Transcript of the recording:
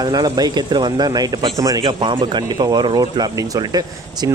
அதனால் பைக் எடுத்துகிட்டு வந்தால் நைட்டு 10 மணிக்கா பாம்பு கண்டிப்பாக வரும் ரோட்டில் அப்படின்னு சொல்லிட்டு சின்ன.